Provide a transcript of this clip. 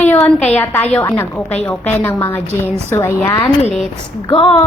Ngayon, kaya tayo ay nag-okay-okay ng mga jeans. So ayan, let's go!